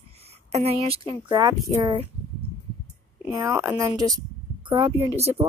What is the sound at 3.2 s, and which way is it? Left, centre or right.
A woman's voice, centre.